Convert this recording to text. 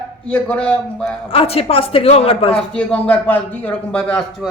ইয়ে করা আছে পাশ থেকে, গঙ্গার পাশ। পাশ দিয়ে, গঙ্গার পাশ দিয়ে ওরকমভাবে আসতে।